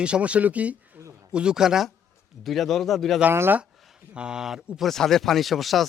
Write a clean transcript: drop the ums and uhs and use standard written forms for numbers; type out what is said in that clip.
এই সমস্যা হলো কি, উজুখানা, দুইটা দরজা, দুইটা জানালা, আর উপরে ছাদের পানির সমস্যা।